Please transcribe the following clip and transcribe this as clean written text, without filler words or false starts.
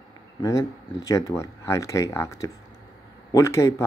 من الجدول. هاي ال K active وال K.